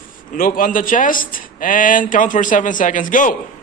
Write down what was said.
Look on the chest and count for 7 seconds. Go!